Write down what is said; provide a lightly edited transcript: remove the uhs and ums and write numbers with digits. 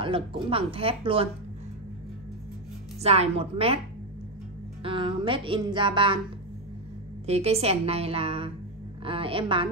Lực cũng bằng thép luôn, dài 1 mét, made in Japan. Thì cây xẻng này là em bán.